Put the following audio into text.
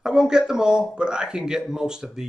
I won't get them all, but I can get most of these.